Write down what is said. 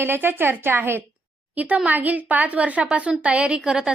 गेल्याच्या चर्चा आहेत. इथं मागील 5 वर्षापासून तयारी करत.